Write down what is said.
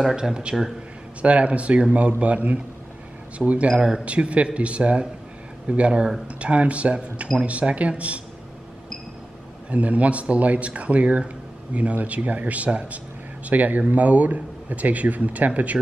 Our temperature. So that happens through your mode button. So we've got our 250 set. We've got our time set for 20 seconds. And then once the light's clear, you know that you got your sets. So you got your mode that takes you from temperature.